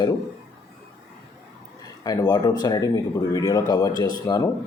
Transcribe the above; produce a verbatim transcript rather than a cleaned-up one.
And wardrobes అనేవి మీకు ఇప్పుడు వీడియోలో కవర్ చేస్తున్నాను.